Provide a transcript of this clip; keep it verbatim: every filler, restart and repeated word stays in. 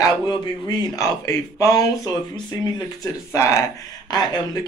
I will be reading off a phone, so if you see me looking to the side, I am looking.